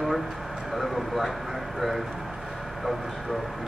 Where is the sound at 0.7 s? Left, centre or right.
Centre.